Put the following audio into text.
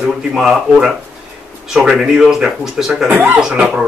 De última hora sobrevenidos de ajustes académicos en la